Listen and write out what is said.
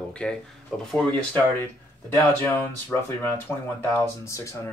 Okay, but before we get started, the Dow Jones roughly around 21,600.